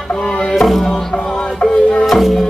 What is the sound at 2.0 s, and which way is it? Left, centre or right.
Music, centre.